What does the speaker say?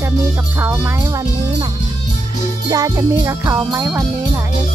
จะมีกับเขาไหมวันนี้น่ะ ยายจะมีกับเขาไหมวันนี้น่ะ